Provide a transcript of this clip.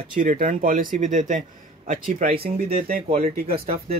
अच्छी return policy भी देते हैं, अच्छी प्राइसिंग भी देते हैं, क्वालिटी का स्टफ़ देते हैं।